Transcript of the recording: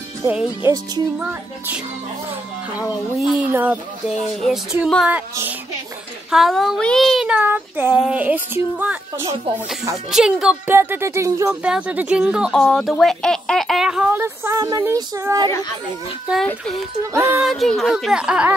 Day is too much. Halloween update is too much. Halloween update is too much. Jingle bell, the jingle bell, the jingle all the way. Eh, eh, eh, all the family. Jingle bell.